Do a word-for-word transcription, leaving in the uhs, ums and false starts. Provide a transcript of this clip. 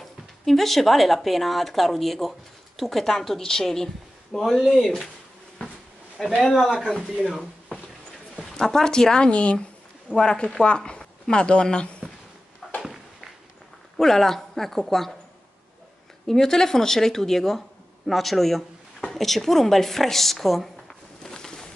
Invece vale la pena, caro Diego, tu che tanto dicevi. Molly, è bella la cantina. A parte i ragni, guarda che qua, Madonna. Uh là là, ecco qua. Il mio telefono ce l'hai tu, Diego? No, ce l'ho io. E c'è pure un bel fresco.